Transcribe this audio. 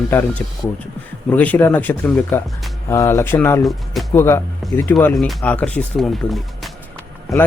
ఉంటారని చెప్పుకోవచ్చు. మృగశిర నక్షత్రం యొక్క లక్షణాలు ఎక్కువగా ఎదుటి వాళ్ళని ఆకర్షిస్తూ ఉంటుంది. అలాగే.